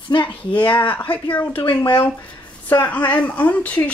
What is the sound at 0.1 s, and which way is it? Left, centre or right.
Speech, left.